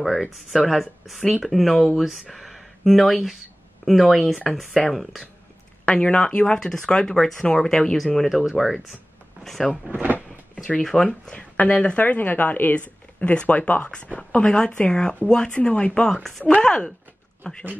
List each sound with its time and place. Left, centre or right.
0.0 s speech: centre
5.9 s speech: centre
9.8 s speech: right
10.8 s speech: centre
11.3 s speech: left
12.0 s speech: left
13.2 s speech: left
16.1 s speech: centre